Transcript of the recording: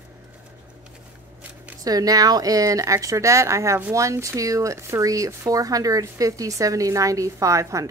So now in extra debt, I have 1, 2, 3, 450, 70, 90, 500.